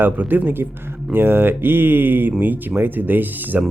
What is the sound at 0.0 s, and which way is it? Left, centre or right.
Speech, right.